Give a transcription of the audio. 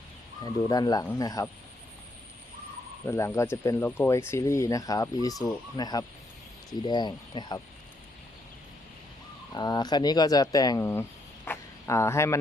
ให้ดูด้านหลังนะครับ ด้านหลังก็จะเป็นโลโก้ X Series นะครับ Isuzu นะครับ สีแดงนะครับ คันนี้ก็จะแต่ง ให้มัน